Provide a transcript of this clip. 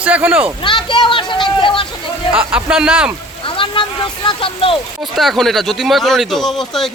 এখনো? না, কেউ আসে না, কেউ আসে না। আপনার নাম? আমার নাম জ্যোৎস্না চন্দ্র। অবস্থা এখন এটা জ্যোতির্ময় কলোনি তো। অবস্থা।